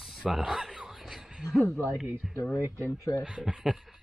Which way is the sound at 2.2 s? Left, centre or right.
Centre.